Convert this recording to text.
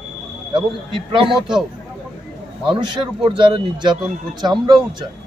এবং তিপ্রা মথাও মানুষের উপর যারা নির্যাতন করছে, আমরাও চাই।